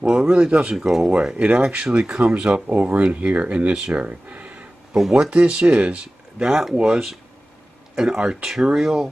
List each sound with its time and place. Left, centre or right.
0.0 s speech: centre
0.5 s speech: right
6.5 s speech: centre